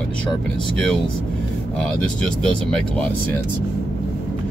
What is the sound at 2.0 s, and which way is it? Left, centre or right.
Speech, centre.